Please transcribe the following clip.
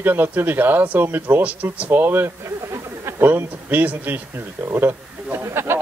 Natürlich auch so mit Rostschutzfarbe und wesentlich billiger, oder?